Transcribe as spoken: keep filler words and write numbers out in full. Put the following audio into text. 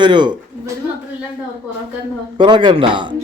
വരൂ. ഇവര് മാത്രല്ല, അവർക്ക് കുറെ ആൾക്കാരുണ്ടാവും. കുറെ ആൾക്കാരുണ്ടാ?